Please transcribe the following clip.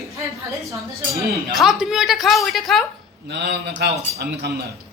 হ্যাঁ, ভালোই সন্দেশ। খাও তুমি, ওইটা খাও, ওইটা খাও। না না, খাও, আমি খাম না।